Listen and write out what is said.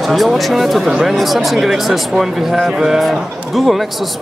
So you're watching it with the brand new Samsung Galaxy S4 and we have Google Nexus.